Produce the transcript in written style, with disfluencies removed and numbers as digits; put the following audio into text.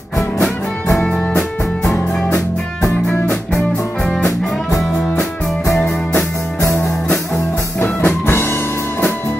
(no speech)